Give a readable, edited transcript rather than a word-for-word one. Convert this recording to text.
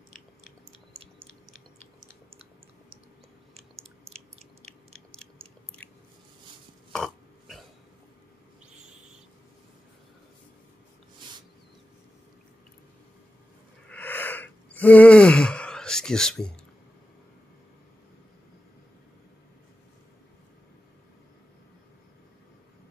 Excuse me.